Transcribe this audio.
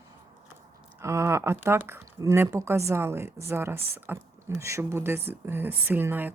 А так не показали зараз, що буде сильна.